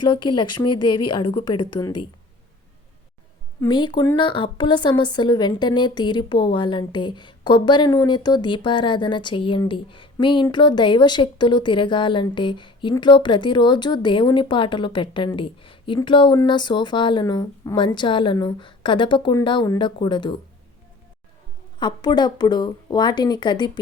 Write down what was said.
ఇంట్లోకి లక్ష్మీదేవి అడుగు పెడుతుంది. మీకున్న అప్పుల సమస్యలు వెంటనే తీరిపోవాలంటే కొబ్బరి నూనెతో దీపారాధన చెయ్యండి. మీ ఇంట్లో దైవశక్తులు తిరగాలంటే ఇంట్లో ప్రతిరోజు దేవుని పాటలు పెట్టండి. ఇంట్లో ఉన్న సోఫాలను, మంచాలను కదపకుండా ఉండకూడదు. అప్పుడప్పుడు వాటిని కదిపి.